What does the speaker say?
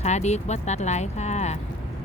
ขาดิกบ่ตัดหลายค่ะ